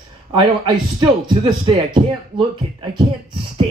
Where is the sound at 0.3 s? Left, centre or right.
Centre.